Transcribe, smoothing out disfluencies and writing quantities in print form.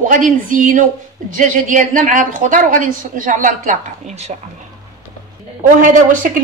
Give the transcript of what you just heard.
وغادي نزينوا الدجاجة ديالنا مع هاد الخضر، وغادي ان شاء الله نتلاقاو ان شاء الله. وهذا هو الشكل.